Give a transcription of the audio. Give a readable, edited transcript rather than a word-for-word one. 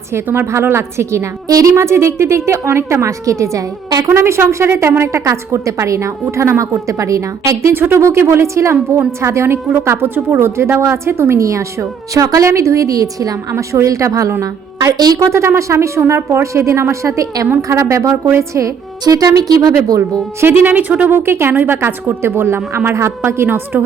তোমার ভালো লাগছে কিনা। এরই মাঝে দেখতে দেখতে অনেকটা মাস কেটে যায়। এখন আমি সংসারে তেমন একটা কাজ করতে পারি না, উঠানামা করতে পারি না। একদিন ছোট বউকে বলেছিলাম, বোন ছাদে অনেকগুলো কাপড় চোপড় রোদ্রে দেওয়া আছে, তুমি নিয়ে আসো। সকালে আমি ধুয়ে দিয়েছিলাম, আমার শরীরটা ভালো না। আর এই কথাটা আমার স্বামী শোনার পর সেদিন আমার সাথে এমন খারাপ ব্যবহার করেছে, সেটা আমি কিভাবে বলবো। সেদিন আমি ছোট বউকে কেনই বা কাজ করতে বললাম, আমার হাত পা কি নষ্ট।